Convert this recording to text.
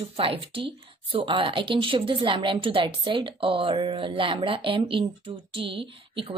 5t. So I can shift this lambda m to that side, or lambda m into t equals